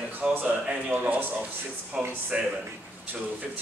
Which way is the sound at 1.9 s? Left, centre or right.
Centre.